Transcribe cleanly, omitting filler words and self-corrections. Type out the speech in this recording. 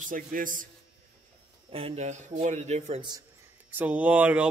Just like this, and what a difference. It's a lot of